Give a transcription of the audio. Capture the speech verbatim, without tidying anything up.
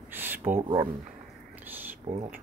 Spoilt rotten. Spoilt.